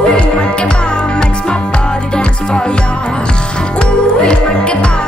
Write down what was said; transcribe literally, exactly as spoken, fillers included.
Makeba makes my body dance for ya. Ooh, Makeba.